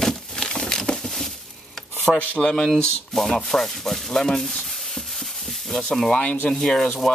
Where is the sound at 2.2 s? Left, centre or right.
Left.